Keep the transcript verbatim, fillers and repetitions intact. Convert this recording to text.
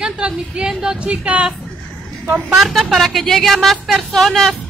Sigan transmitiendo, chicas. Compartan para que llegue a más personas.